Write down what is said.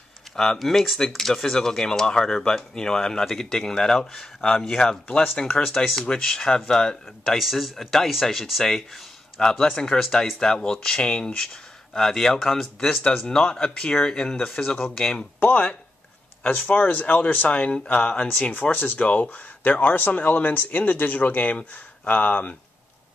Makes the physical game a lot harder, but you know, I'm not digging that out. You have blessed and cursed dice, which have dice, I should say, blessed and cursed dice that will change the outcomes. This does not appear in the physical game, but as far as Elder Sign Unseen Forces go, there are some elements in the digital game.